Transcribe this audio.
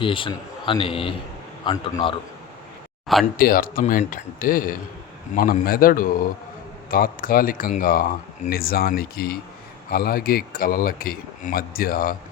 అని అంటున్నారు. అంటే అర్థం ఏంటంటే, మన మెదడు తాత్కాలికంగా నిజానికి అలాగే కలలకి మధ్య.